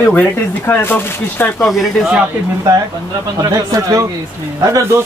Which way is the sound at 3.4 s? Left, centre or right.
Right.